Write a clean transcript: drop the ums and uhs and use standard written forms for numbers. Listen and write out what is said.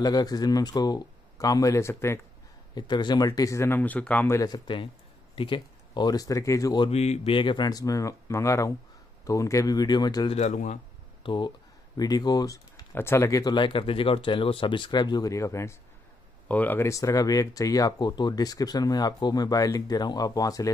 अलग अलग सीज़न में हम इसको काम में ले सकते हैं, एक तरह से मल्टी सीजन हम इसको काम में ले सकते हैं, ठीक है। और इस तरह के जो और भी बैग है फ्रेंड्स मैं मंगा रहा हूँ, तो उनके भी वीडियो मैं जल्दी डालूंगा। तो वीडियो को अच्छा लगे तो लाइक कर दीजिएगा और चैनल को सब्सक्राइब जरूर करिएगा फ्रेंड्स। और अगर इस तरह का बैग चाहिए आपको तो डिस्क्रिप्शन में आपको मैं बाय लिंक दे रहा हूँ, आप वहाँ से ले।